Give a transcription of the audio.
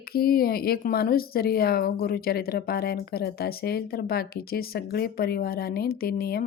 की एक माणूस जरी गुरुचरित्र पारायण करत असेल तर बाकीचे सगळे परिवाराने ते नियम.